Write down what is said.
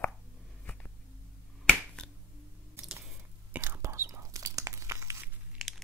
Et un pansement.